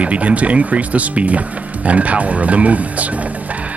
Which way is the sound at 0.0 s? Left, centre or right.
Right.